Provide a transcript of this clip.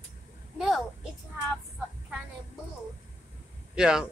No, it's have kind of blue. Yeah.